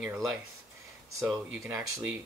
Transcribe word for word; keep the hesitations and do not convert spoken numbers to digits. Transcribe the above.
your life. So you can actually